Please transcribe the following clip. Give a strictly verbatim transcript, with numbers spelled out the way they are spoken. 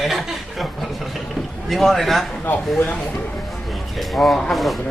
ยี่ห้ออะไรนะ นอกบูนะหมู อ๋อห้ามหลบ.